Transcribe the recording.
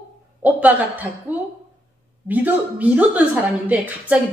오빠 같았고 믿었던 사람인데 갑자기.